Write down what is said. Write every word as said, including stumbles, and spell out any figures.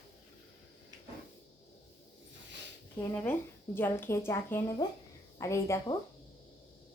খেয়ে নেবে, জল খেয়ে চা খেয়ে নেবে। আর এই দেখো।